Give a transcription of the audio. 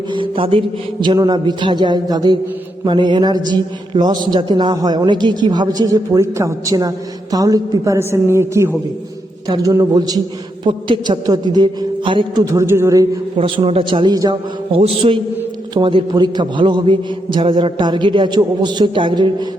তাদের যেন না বৃথা যায়, তাদের মানে এনার্জি লস যাতে না হয়। অনেকেই কি ভাবছে যে পরীক্ষা হচ্ছে না, তাহলে প্রিপারেশান নিয়ে কী হবে? তার জন্য বলছি, প্রত্যেক ছাত্রছাত্রীদের আরেকটু ধৈর্য ধরে পড়াশোনাটা চালিয়ে যাও। অবশ্যই তোমাদের পরীক্ষা ভালো হবে। যারা যারা টার্গেটে আছো, অবশ্যই টার্গেট।